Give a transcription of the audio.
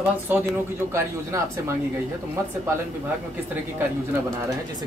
सवाल 100 दिनों की जो कार्य योजना आपसे मांगी गई है, तो मत्स्य पालन विभाग में किस तरह की कार्य योजना बना रहे हैं जिससे?